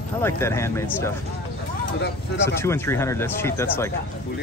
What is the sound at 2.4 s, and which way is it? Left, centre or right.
Speech, centre.